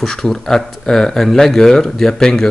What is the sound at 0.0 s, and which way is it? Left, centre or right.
Speech, centre.